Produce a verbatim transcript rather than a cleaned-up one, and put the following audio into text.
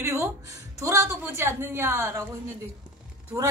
그리고 돌아도 보지 않느냐라고 했는데 돌아.